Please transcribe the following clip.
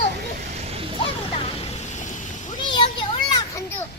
우리 최고다. 우리 여기 올라간 적.